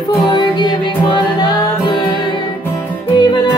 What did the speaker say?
Forgiving one another, even